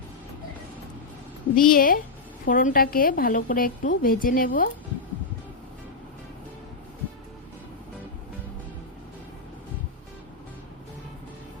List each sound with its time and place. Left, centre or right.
1.5 s a woman's voice: left